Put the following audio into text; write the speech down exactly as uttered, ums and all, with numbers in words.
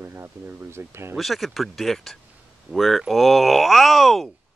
Gonna happen. Everybody's like panicked. I wish I could predict where. Oh, oh!